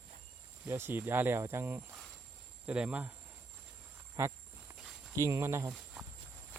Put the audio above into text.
เดี๋ยวฉีดยาแล้วจัง จะได้มา หัก กิ่งมันนะครับ